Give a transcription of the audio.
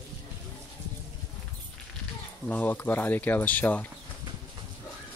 الله أكبر عليك يا بشار.